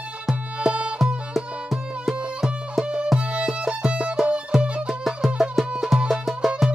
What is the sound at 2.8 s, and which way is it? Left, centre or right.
Music, right.